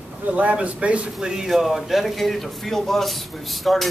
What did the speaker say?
The lab is basically dedicated to Fieldbus. We've started